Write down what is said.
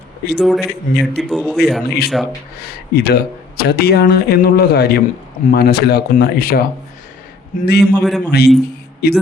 ഇതോടെ ഞെട്ടിപ്പോവുകയാണ് ഇഷ. ഇത് ചതിയാണ് എന്നുള്ള കാര്യം മനസ്സിലാക്കുന്ന ഇഷ നിയമപരമായി ഇത്.